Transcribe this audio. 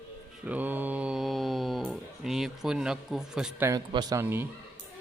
So ni pun aku first time aku pasang ni.